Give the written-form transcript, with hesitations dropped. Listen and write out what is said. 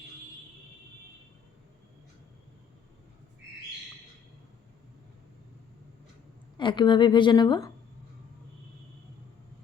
একইভাবে ভেজে নেব।